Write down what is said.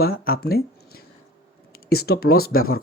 আপনি stop loss ব্যবহার।